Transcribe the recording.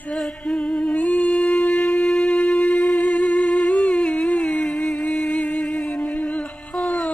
مين.